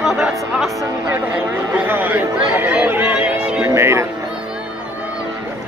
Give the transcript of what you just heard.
Oh, that's awesome. You hear the horn. We made it.